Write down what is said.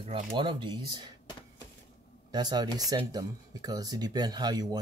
Grab one of these. That's how they sent them, because it depends how you want.